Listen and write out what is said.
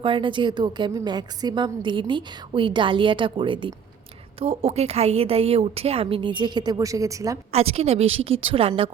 করে না যেহেতু, ওকে আমি ম্যাক্সিমাম দিনই ওই ডালিয়াটা করে দিই। তো ওকে খাইয়ে দাইয়ে উঠে আমি নিজে খেতে বসে গেছিলাম। আজকে না বেশি কিচ্ছু রান্না।